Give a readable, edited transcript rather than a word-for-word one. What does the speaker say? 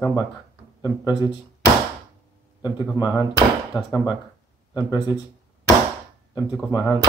Come back. Let me press it. Let me take off my hand. It has come back. Let me press it. Let me take off my hand.